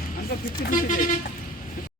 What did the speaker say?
Uncle, 50 50.